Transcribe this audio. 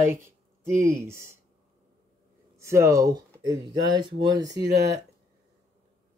Like these. So, if you guys want to see that,